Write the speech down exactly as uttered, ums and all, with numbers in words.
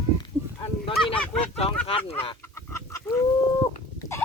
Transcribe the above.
อันตอนนี้น้ำโคกสองคันนะ